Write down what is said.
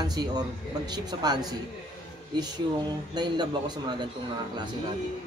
Fancy or mag-ship sa fancy is yung na-inlove ako sa mga ganitong mga klaseng rabbit.